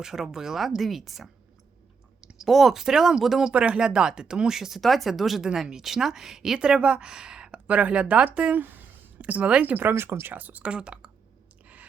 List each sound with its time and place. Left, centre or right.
0.0 s a woman's voice: centre
3.5 s a woman's voice: centre
9.9 s speech: right
10.3 s speech: right